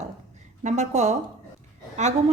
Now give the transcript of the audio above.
Number ক, আগমন।